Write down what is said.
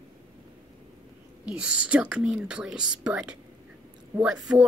You stuck me in place, but what for?